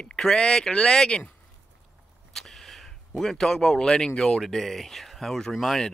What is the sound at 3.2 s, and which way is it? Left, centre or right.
Speech, centre.